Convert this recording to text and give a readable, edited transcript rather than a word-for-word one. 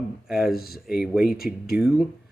as a way to do.